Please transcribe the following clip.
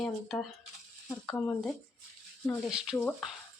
ಅಂತ ಹರ್ಕೊಂಬಂದೆ ನೋಡಿ ಎಷ್ಟು ಹೂವು.